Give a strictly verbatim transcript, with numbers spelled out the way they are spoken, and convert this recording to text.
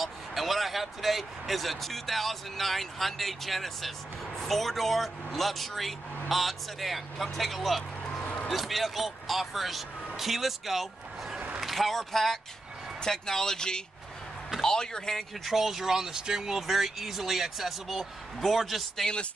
And what I have today is a two thousand nine Hyundai Genesis four-door luxury uh, sedan. Come take a look. This vehicle offers keyless go, power pack technology. All your hand controls are on the steering wheel, very easily accessible. Gorgeous stainless